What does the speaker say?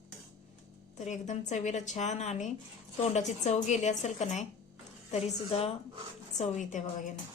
तर एकदम चवीला छान आणि तोंडाची चव गेली असेल का नाही तरीसुद्धा चव येते बघा यानं.